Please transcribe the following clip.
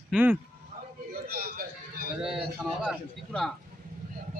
Tripura.